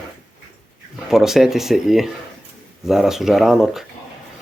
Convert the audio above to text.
Пороситися, і зараз уже ранок.